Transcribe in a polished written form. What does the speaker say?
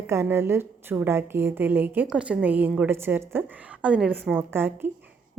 കനൽ ചൂടാക്കിയതിലേക്ക് കുറച്ച് നെയ്യും കൂടെ ചേർത്ത് അതിനൊരു സ്മോക്കാക്കി.